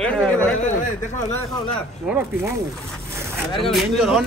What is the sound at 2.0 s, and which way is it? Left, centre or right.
Speech, centre.